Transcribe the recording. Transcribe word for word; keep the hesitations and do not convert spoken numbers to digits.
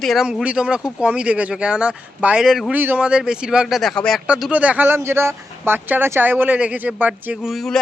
এরম ঘুড়ি তোমরা খুব কমই দেখেছো, কেননা বাইরের ঘুড়ি তোমাদের বেশিরভাগটা দেখাবো। একটা দুটো দেখালাম যেটা বাচ্চারা চায় বলে রেখেছে, বাট যে ঘুড়িগুলো।